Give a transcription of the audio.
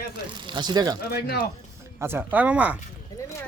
80 টাকা। আচ্ছা তাই মামা।